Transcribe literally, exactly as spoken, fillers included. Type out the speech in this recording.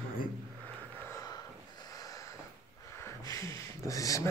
Does it smell?